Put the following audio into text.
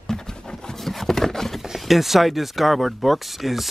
Inside this cardboard box is